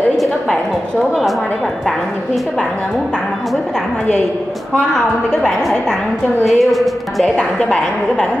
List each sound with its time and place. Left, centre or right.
5.4 s a woman's voice: centre
7.5 s a woman's voice: centre